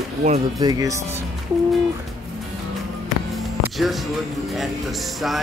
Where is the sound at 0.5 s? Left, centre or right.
Centre.